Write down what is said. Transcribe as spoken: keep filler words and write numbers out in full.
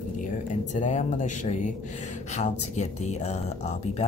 Video, and today I'm going to show you how to get the uh, R B.